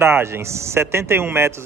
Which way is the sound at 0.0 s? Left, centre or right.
Centre.